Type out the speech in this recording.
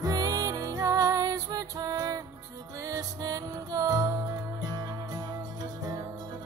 Greedy eyes were turned to glistening gold.